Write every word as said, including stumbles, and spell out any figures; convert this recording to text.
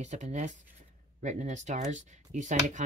Up in this, written in the stars. You signed a contract.